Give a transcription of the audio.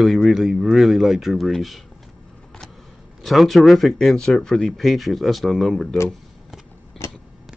Really, really, really like Drew Brees. Tom Terrific insert for the Patriots. That's not numbered, though.